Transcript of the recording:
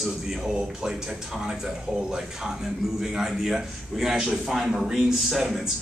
Of the whole plate tectonic, that whole like continent moving idea, we can actually find marine sediments.